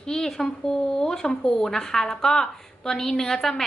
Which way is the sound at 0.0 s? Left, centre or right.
Centre.